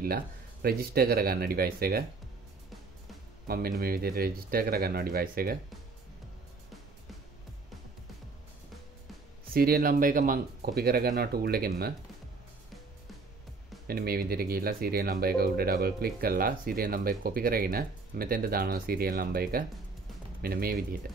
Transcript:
ගිහිල්ලා රෙජිස්ටර් කරගන්න ඩිවයිස් එක. මම මෙන්න මේ විදිහට රෙජිස්ටර් කරගන්නවා ඩිවයිස් එක. සීරියල් නම්බර් එක මම කොපි කරගන්නවා ටූල් එකෙන්ම. මෙන්න මේ විදිහට ගිහිල්ලා සීරියල් නම්බර් එක උඩ ඩබල් ක්ලික් කරලා සීරියල් නම්බර් එක කොපි කරගෙන මෙතෙන්ට දානවා සීරියල් නම්බර් එක මෙන්න මේ විදිහට.